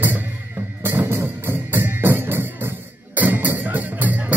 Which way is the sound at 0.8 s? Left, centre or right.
Right.